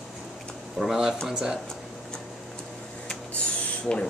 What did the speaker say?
What are my life points at? 21.